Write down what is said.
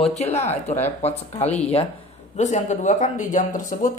Bocil lah, itu repot sekali ya. Terus yang kedua kan di jam tersebut.